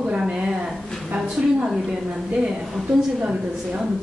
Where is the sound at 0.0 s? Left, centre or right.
Centre.